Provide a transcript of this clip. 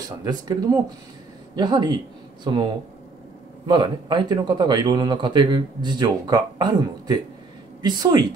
したんですけれども、やはり、まだね、相手の方がいろいろな家庭事情があるので、急い